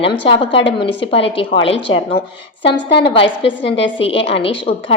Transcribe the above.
Chavakkad municipality ഹാളിൽ ചേർന്നു. സംസ്ഥാന vice president CA Aneesh ഉദ്ഘാടനം.